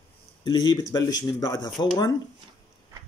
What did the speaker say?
اللي هي بتبلش من بعدها فورا.